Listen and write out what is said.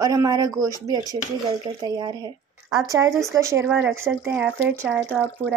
और हमारा गोश्त भी अच्छे से गल कर तैयार है। आप चाहे तो इसका शेरवा रख सकते हैं या फिर चाहे तो आप पूरा।